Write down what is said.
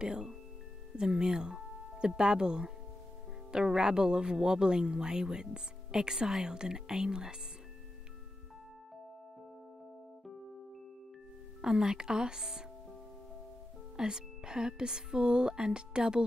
Bill, the mill, the babble, the rabble of wobbling waywards, exiled and aimless. Unlike us, as purposeful and double